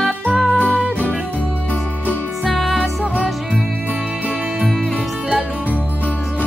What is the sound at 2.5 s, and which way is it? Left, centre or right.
Music, centre.